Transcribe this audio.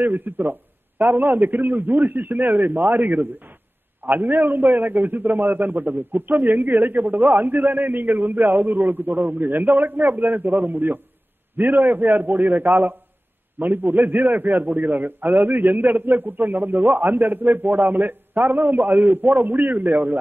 விசித்திரம். காரணம், அந்த கிரிமினல் ஜூரிஸ்டிக்ஷனே அதில் மாறுகிறது. அதுவே ரொம்ப எனக்கு விசித்திரமாகத்தான் பட்டது. குற்றம் எங்கு இழைக்கப்பட்டதோ அங்குதானே நீங்கள் வந்து அவதூறு வழக்கு தொடர முடியும். எந்த வழக்குமே அப்படித்தானே தொடர முடியும். ஜீரோ எஃப்ஐஆர் போடுகிற காலம் மணிப்பூர்ல ஜீரோ எஃப்ஐஆர் போடுகிறார்கள். அதாவது எந்த இடத்துல குற்றம் நடந்ததோ அந்த இடத்துல போடாமலே, காரணம் அது போட முடியவில்லை அவர்கள்.